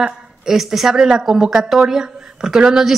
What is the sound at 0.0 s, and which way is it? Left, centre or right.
A woman's voice, centre.